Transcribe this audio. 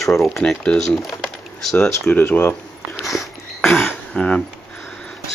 Throttle connectors, and so that's good as well.